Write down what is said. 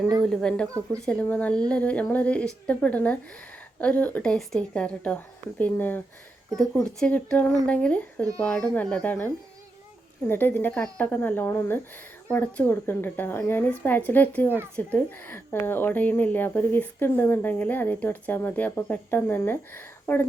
ഉലുവന്റെ ഒക്കെ കൂടി ചെല്ലുമ്പോൾ നല്ലൊരു നമ്മളൊരു ഇഷ്ടപ്പെടുന്ന ഒരു ടേസ്റ്റ് ആയിക്കാറ് കേട്ടോ. പിന്നെ ഇത് കുടിച്ച് കിട്ടുകയാണെന്നുണ്ടെങ്കിൽ ഒരുപാട് നല്ലതാണ്. എന്നിട്ട് ഇതിന്റെ കട്ടൊക്കെ നല്ലോണം ഒന്ന് ഉടച്ച് കൊടുക്കുന്നുണ്ട് കേട്ടോ. ഞാൻ ഈ സ്പാച്ചുലേറ്റ് ഉടച്ചിട്ട് ഉടയണില്ല. അപ്പോൾ ഒരു വിസ്ക് ഉണ്ടെന്നുണ്ടെങ്കിൽ അതേറ്റ് ഉടച്ചാൽ മതി. അപ്പോൾ പെട്ടെന്ന് തന്നെ ഉടഞ്ഞ്.